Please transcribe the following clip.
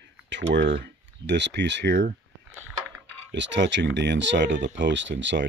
to where this piece here is touching the inside of the post inside.